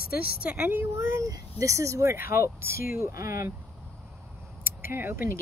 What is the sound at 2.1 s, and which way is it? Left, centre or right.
Speech, right.